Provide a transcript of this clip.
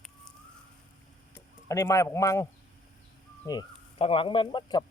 อันนี้ไม้บักมัง นี่ทางหลังแม่นมัดครับ